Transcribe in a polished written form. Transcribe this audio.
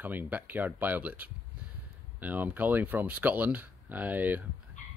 Coming Backyard BioBlitz. Now I'm calling from Scotland. I